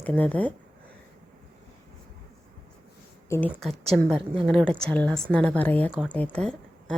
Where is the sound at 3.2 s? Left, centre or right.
Centre.